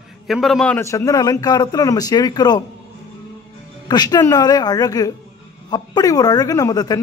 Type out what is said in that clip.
எம்பெருமான சந்தன அலங்காரத்தில் நம்ம சேவிக்கிறோம். கிருஷ்ணன்னாலே அழகு, அப்படி ஒரு அழகு நமது தென்.